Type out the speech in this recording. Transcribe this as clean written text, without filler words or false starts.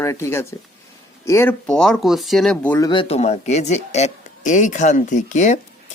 ঠিক আছে। এরপর কোশ্চেনে বলবে তোমাকে যে এইখান থেকে।